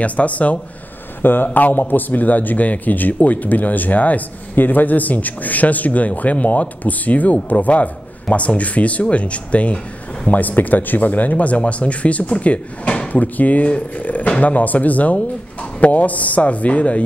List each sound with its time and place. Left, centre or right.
0.0 s speech: left
1.2 s speech: left
13.1 s speech: left